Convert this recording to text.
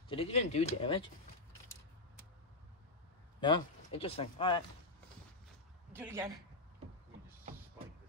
Did it even do damage? No. Interesting. Alright. Do it again. You just spike.